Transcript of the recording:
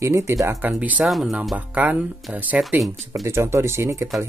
ini tidak akan bisa menambahkan setting. Seperti contoh di sini kita